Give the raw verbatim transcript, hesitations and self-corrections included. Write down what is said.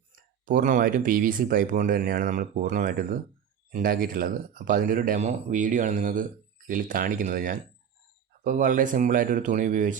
പൂർണ്ണമായിട്ടും P V C pipe കൊണ്ട് തന്നെയാണ് നമ്മൾ പൂർണ്ണമായിട്ടിത് ഉണ്ടാക്കിയിട്ടുള്ളത്. അപ്പോൾ അതിന്റെ ഒരു ഡെമോ വീഡിയോ ആണ് നിങ്ങൾക്ക് ഇതിൽ കാണിക്കുന്നത് ഞാൻ. അപ്പോൾ വളരെ സിമ്പിളായിട്ടൊരു തുണി ഉപയോഗിച്ച്.